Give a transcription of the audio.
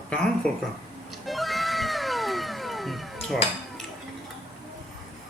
Kan, kan. Wah.